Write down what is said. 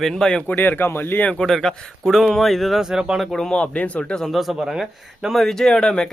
வெண்பா என் கூடயே இருக்கா, மல்லி என் கூட இருக்கா, குடும்பமாக இதுதான் சிறப்பான குடும்பம் அப்படின்னு சொல்லிட்டு சந்தோஷப்படுறாங்க. நம்ம விஜயோட.